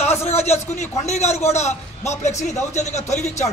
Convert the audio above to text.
ఆసరాగా చేసుకుని కొండయ్య గారు కూడా మా ఫ్లెక్సీని దౌర్జన్యంగా తొలగించాడు.